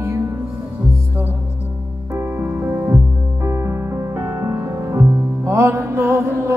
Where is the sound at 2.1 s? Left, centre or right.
Right.